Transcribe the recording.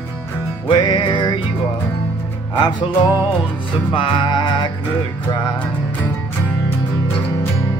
Where you are, I'm so lonesome I could cry.